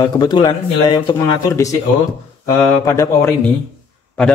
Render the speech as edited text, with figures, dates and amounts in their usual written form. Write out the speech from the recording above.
Kebetulan nilai untuk mengatur DCO pada power ini, pada